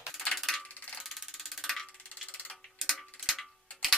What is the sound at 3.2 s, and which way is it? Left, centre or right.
Tick-tock, centre.